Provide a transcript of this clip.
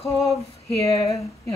Curve hair, you